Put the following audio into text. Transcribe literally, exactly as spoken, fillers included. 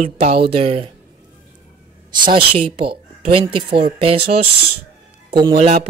Powder sachet po, twenty-four pesos. Kung wala po